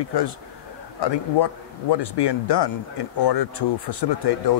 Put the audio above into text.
Because I think what is being done in order to facilitate those